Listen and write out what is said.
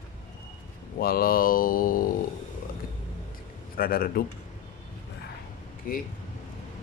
Walau rada redup. Oke.